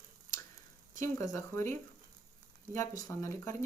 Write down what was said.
Тімка захворів, я пішла на лікарняний.